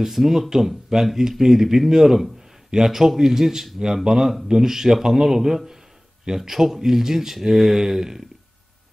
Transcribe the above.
Hepsini unuttum. Ben ilk maili bilmiyorum. Yani çok ilginç. Yani bana dönüş yapanlar oluyor. Yani çok ilginç.